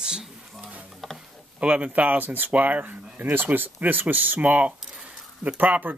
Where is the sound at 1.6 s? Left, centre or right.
Centre.